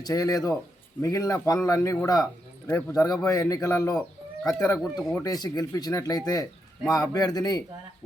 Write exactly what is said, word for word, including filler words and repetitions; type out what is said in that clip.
చేయలేదో మిగిలిన పనులన్నీ కూడా రేపు జరగబోయే ఎన్నికలలో కత్తెర గుర్తుకు ఓటేసి గెలిపించినట్లయితే మా అభ్యర్థిని.